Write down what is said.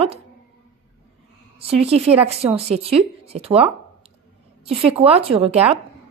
Celui qui fait l'action, c'est tu, c'est toi. Tu fais quoi? Tu regardes.